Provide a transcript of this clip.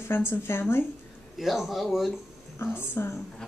Friends and family? Yeah, I would. Awesome.